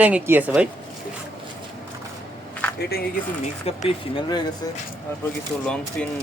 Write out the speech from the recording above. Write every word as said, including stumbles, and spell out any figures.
ট্যাঙ্কে কি আছে ভাই? এটা কিছু মিক্স গাপ্পি ফিমেল রয়ে গেছে, তারপর কিছু লং ফিন।